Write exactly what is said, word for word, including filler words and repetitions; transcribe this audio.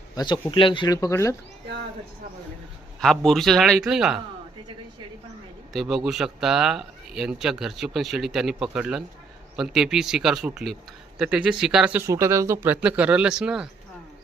अच्छा, कुठल्या शेळी पकडल्यात? त्या घरची सापडल्या. हा बोरीच्या झाडा इथले का? त्याच्याकडे शेळी पण मेली. ते बघू शकता, यांच्या घरची पण शेळी त्यांनी पकडलं, पण ते बी शिकार सुटली. तर त्याचे शिकार असे सुटत आहे, तो प्रयत्न करलच ना. हा.